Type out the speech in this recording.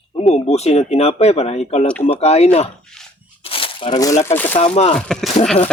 Umuubusin ng tinapay, parang ikaw lang kumakain ah. Parang wala kang kasama.